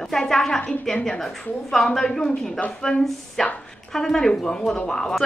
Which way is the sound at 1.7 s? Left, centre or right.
Centre.